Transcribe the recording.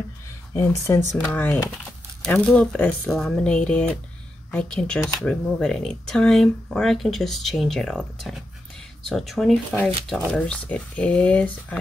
And since my envelope is laminated, I can just remove it anytime, or I can just change it all the time. So $25 it is.